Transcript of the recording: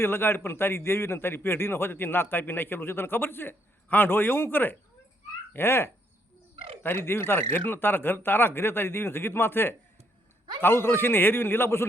લગાડ, પણ તારી દેવીને તારી પેઢીને હોય તે નાક કાપી નાખેલું છે, તને ખબર છે? હાંઢો એવું કરે હે? તારી દેવી તારા ઘરે તારી દેવીને જગત માથે કાળું તુલસીને હેરવીને લીલા બસું.